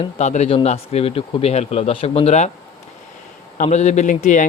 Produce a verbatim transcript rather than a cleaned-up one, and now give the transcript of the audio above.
তাদের জন্য আজকের ভিডিওটি খুবই হেল্পফুল হবে। দর্শক বন্ধুরা, আমরা যদি বিল্ডিংটি